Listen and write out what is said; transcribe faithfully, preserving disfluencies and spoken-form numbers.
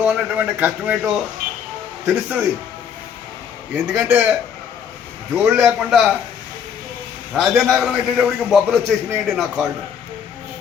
ఉన్నటువంటి కష్టమేంటో తెలుస్తుంది. ఎందుకంటే జోడు లేకుండా రాజానగరం వెళ్ళేటప్పటికి బొబ్బలు వచ్చేసినాయండి నా కాళ్ళు.